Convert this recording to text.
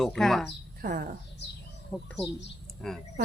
ลูกคุณว่า ค่ะ 6 ทุ่ม อ่า